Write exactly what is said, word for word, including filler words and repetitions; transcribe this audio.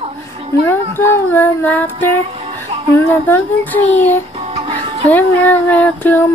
Laughter,